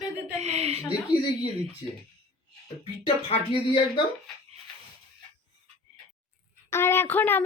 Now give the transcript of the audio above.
দেখিয়ে দেখিয়ে দিচ্ছে, পিঠটা ফাটিয়ে দিয়ে একদম। আর এখন।